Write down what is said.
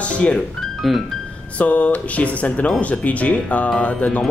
Shieru. So she's a Sentinel, she's a PG. The normal.